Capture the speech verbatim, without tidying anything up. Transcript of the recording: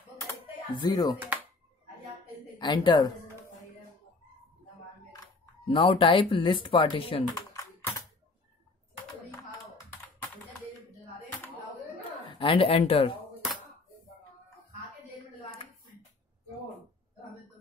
zero. Enter. Now type list partition and enter.